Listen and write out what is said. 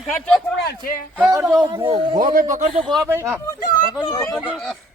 ખર્ચો કોણ છે? પકડજો ગોવાભાઈ, પકડજો ગોવાભાઈ, પકડજો, પકડજો.